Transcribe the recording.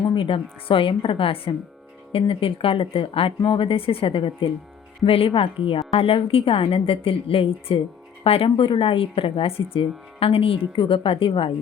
വിളങ്ങുമിടം സ്വയം പ്രകാശം എന്ന് പിൽക്കാലത്ത് ആത്മോപദേശ ശതകത്തിൽ വെളിവാക്കിയ അലൗകിക ആനന്ദത്തിൽ ലയിച്ച് പരമ്പൊരുളായി പ്രകാശിച്ച് അങ്ങനെ ഇരിക്കുക പതിവായി.